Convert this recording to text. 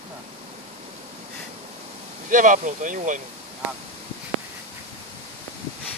Už je vápno, to není ulejno.